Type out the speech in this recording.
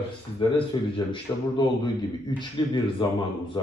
Sizlere söyleyeceğim. İşte burada olduğu gibi üçlü bir zaman uzak.